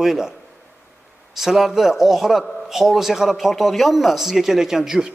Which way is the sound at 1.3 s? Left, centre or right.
Centre.